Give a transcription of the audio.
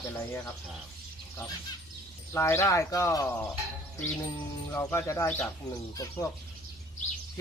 เป็นอะไรเงี้ยครับ ครับ ครับ รายได้ก็ ปีหนึ่งเราก็จะได้จากหนึ่งพวก